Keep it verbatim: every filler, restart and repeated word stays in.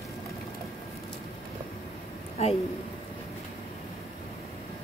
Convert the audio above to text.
Ay.